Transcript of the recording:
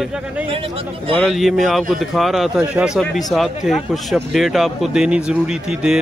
बहरहाल ये मैं आपको दिखा रहा था, शाह साहब भी साथ थे, कुछ अपडेट आपको देनी ज़रूरी थी, दे।